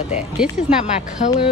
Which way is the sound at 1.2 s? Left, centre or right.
Left.